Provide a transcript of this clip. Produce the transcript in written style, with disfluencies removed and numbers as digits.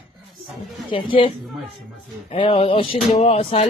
Ke, ke. O şimdi o.